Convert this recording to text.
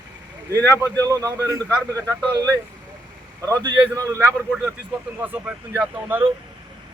ఈ నేపథ్యంలో 42 కార్మిక చట్టాలని రద్దు చేసిన లేబర్ కోడ్గా తీసుకొస్తాం కోసం ప్రయత్నం చేస్తూ ఉన్నారు.